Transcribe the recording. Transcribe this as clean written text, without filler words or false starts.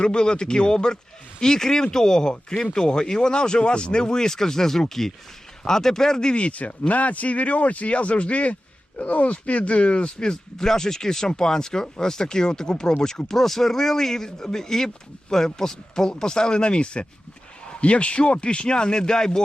Зробили такий оберт. І крім того, і вона вже у вас не вискользне з руки. А тепер дивіться, на цій вірьовочці я завжди, ну, з-під пляшечки шампанського, ось таку пробочку, просверлили і поставили на місце. Якщо пішня, не дай Бог,